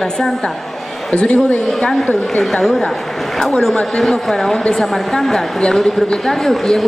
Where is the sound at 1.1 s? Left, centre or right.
Left.